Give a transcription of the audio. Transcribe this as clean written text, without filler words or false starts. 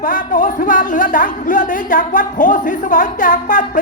มาดูสิว่าเรือดังเรือดีจากวัดโพสีสว่างจากบ้านป